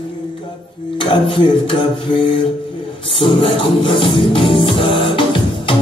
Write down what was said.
Cabo Verde, Cabo Verde, sonhar com ta sabe.